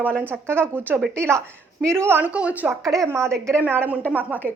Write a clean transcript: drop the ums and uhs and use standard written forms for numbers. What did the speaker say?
వాళ్ళని చక్కగా కూర్చోబెట్టి ఇలా మీరు అనుకోవచ్చు అక్కడే మా దగ్గరే మేడం ఉంటే మాకు.